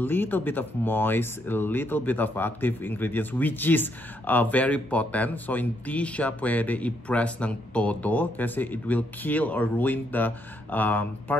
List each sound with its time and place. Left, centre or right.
0.0 s speech: centre